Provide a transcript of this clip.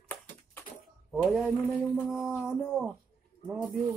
O, hayain mo na yung mga ano, mga view.